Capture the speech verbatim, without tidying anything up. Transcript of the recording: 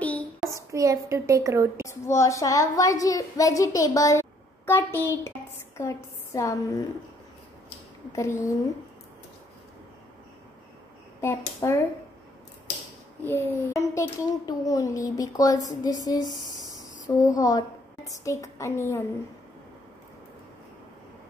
First we have to take roti. Wash our veg- vegetable. Cut it. Let's cut some green pepper. Yay. I'm taking two only because this is so hot. Let's take onion.